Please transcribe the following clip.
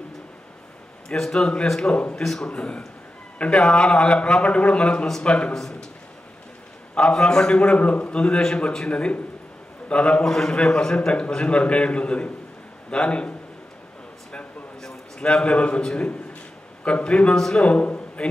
Guest house ప్లేస్లో తీసుకుంటున్నారు. అంటే ఆ ప్రాపర్టీ కూడా మనకు మున్సిపాలిటీకి వస్తుంది. ఆ ప్రాపర్టీ కూడా ఇప్పుడు తుది దశకు వచ్చింది. అది దాదాపు 25% 30% వర్క్ అయినట్లుంది. అది దాని స్లాబ్ లెవెల్కి వచ్చింది. ఒక 3 మంత్స్లో.